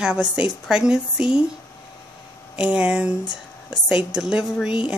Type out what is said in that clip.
Have a safe pregnancy and a safe delivery.